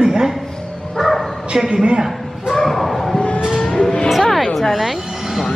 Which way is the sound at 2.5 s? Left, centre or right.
Centre.